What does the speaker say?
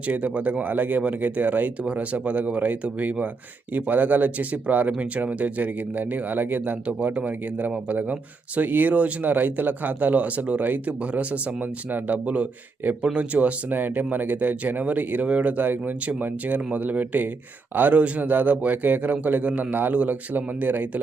చేత పథకం, అలాగే మనకైతే రైతు భరోసా పథకం, రైతు బీమా, ఈ పథకాలు వచ్చేసి ప్రారంభించడం అయితే జరిగిందండి. అలాగే దాంతోపాటు మనకి ఇందిరమ్మ పథకం. సో ఈ రోజున రైతుల ఖాతాలో అసలు రైతు భరోసా సంబంధించిన డబ్బులు ఎప్పటి నుంచి వస్తున్నాయంటే మనకైతే జనవరి 27వ తారీఖు నుంచి మంచిగానే మొదలుపెట్టి ఆ రోజున దాదాపు ఒక ఎకరం కలిగి ఉన్న 4 లక్షల మంది రైతుల.